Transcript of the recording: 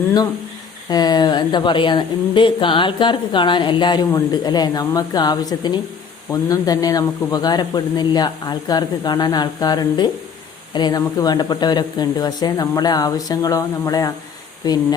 ഒന്നും എന്താ പറയുക, ഉണ്ട്, ആൾക്കാർക്ക് കാണാൻ എല്ലാവരും ഉണ്ട് അല്ലേ? നമുക്ക് ആവശ്യത്തിന് ഒന്നും തന്നെ നമുക്ക് ഉപകാരപ്പെടുന്നില്ല. ആൾക്കാർക്ക് കാണാൻ ആൾക്കാരുണ്ട് അല്ലേ? നമുക്ക് വേണ്ടപ്പെട്ടവരൊക്കെ ഉണ്ട്. പക്ഷേ നമ്മളെ ആവശ്യങ്ങളോ നമ്മളെ പിന്നെ.